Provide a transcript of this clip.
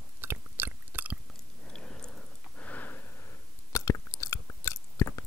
Dormi, dormi, dormi. Dormi, dormi, dormi.